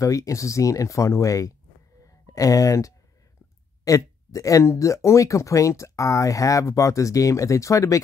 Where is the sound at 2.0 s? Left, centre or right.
Left.